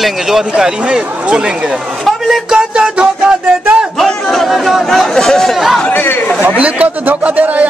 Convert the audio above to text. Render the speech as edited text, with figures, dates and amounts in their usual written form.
लेंगे, जो अधिकारी है वो लेंगे। पब्लिक को तो धोखा देता, पब्लिक को तो धोखा दे रहा है।